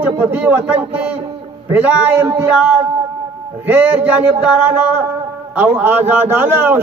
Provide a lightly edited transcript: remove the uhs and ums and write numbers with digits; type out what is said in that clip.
چې په دې وطن کې بلا امتیاز، غیر جانبدارانه او آزادانه او.